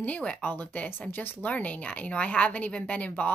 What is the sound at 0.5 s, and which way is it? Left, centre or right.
A woman's voice, left.